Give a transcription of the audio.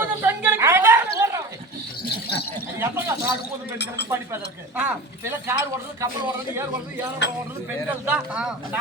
பெண்களுக்கு. நாடு போதும் பெண்களுக்கு படிப்பதற்கு. இப்ப எல்லாம் கார் ஓடுறது, கப்பல் ஓடுறது, ஏர் ஓடுறது, ஏரோப்ளேன் ஓடுறது பெண்கள் தான்.